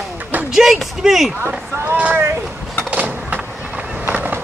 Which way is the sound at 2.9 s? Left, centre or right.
Right.